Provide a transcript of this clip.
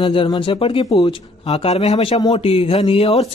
German shepherd की पूंछ आकार में हमेशा मोटी, घनी और।